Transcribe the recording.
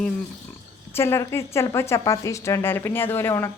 ചിലർക്ക് ചിലപ്പോൾ ചപ്പാത്തി ഇഷ്ടമുണ്ടാവില്ല. പിന്നെ അതുപോലെ.